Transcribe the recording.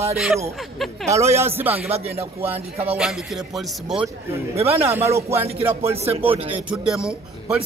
Leero baloyazi bange bagenda kuwandiika, bawandikire policy board. Bwe banaamala okuwandikira policy board etuddemu.